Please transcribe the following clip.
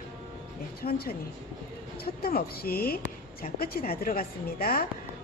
네, 천천히 첫뜸 없이. 자, 끝이 다 들어갔습니다.